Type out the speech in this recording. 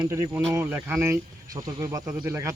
কোনো লেখা নেই, সতর্কবার্তা যদি লেখা।